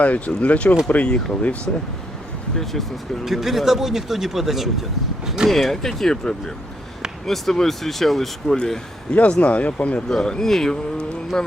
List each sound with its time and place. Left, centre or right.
0.0 s speech: left
3.2 s speech: centre
5.5 s speech: centre
9.1 s speech: left
10.2 s speech: centre